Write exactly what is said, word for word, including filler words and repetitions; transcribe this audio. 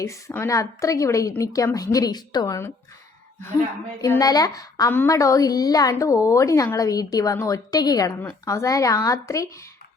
അവന് അത്രയ്ക്ക് ഇവിടെ നിൽക്കാൻ ഭയങ്കര ഇഷ്ടമാണ്. ഇന്നലെ അമ്മ ഡോഗ് ഇല്ലാണ്ട് ഓടി ഞങ്ങളെ വീട്ടിൽ വന്ന് ഒറ്റയ്ക്ക് കിടന്ന്. അവസാനം രാത്രി.